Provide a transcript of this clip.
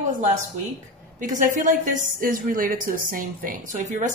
Was last week, because I feel like this is related to the same thing. So if you're